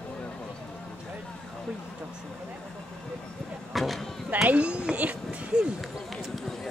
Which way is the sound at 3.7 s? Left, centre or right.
Centre.